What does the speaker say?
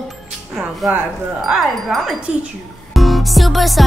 Oh my god, bro. Alright, bro, I'm gonna teach you. Super.